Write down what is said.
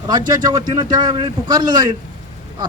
राज्याच्या वतीनं त्यावेळी पुकारलं जाईल.